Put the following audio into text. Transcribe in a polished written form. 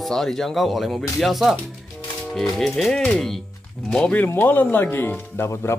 Bisa dijangkau oleh mobil biasa. Hehehe, mobil molen lagi. Dapat berapa?